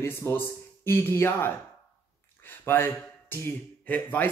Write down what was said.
Ideal, weil die